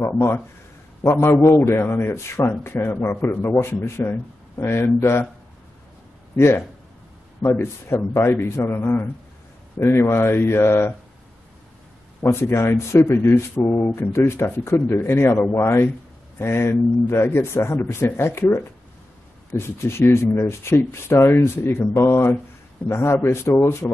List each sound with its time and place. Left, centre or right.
0.0 s speech: left
6.3 s speech: left
12.3 s speech: left
19.6 s speech: left